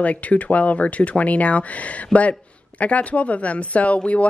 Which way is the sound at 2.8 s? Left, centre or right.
Left.